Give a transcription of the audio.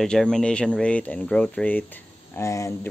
Their germination rate and growth rate, and